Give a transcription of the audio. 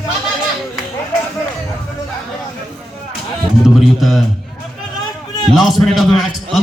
ಮುಂದುವರಿಯುತ್ತ last minute of the match.